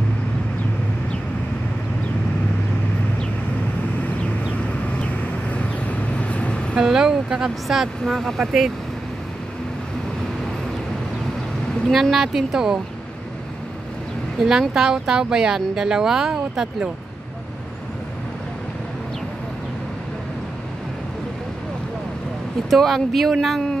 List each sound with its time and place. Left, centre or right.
5.5 s vehicle: left
6.8 s speech: centre
11.9 s speech: centre
14.4 s speech: centre
22.7 s speech: centre